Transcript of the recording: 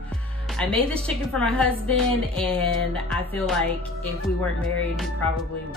I made this chicken for my husband, and I feel like if we weren't married, he probably